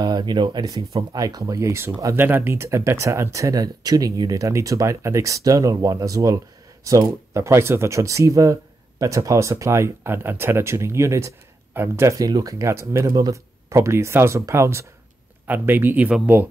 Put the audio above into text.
You know, anything from ICOM or Yaesu. And then I need a better antenna tuning unit. I need to buy an external one as well. So the price of the transceiver, better power supply and antenna tuning unit, I'm definitely looking at minimum of probably £1,000 and maybe even more.